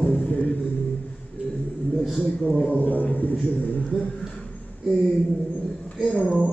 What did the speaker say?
Nel secolo precedente, e erano